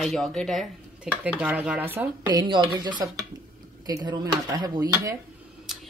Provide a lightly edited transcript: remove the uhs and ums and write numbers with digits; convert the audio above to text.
Yogurt है, thick thick गाढ़ा गाढ़ा सा प्लेन योगर्ट जो सब के घरों में आता है वही है।